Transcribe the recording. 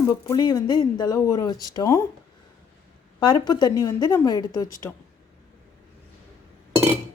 நம்ம புளி வந்து இந்தளவு ஊற வச்சிட்டோம். பருப்பு தண்ணி வந்து நம்ம எடுத்து வச்சிட்டோம்.